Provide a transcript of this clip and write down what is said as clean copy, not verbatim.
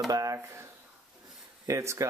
The back, it's got